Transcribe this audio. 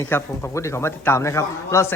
ครับผมขอบคุณที่เข้ามาติดตามนะครับรอ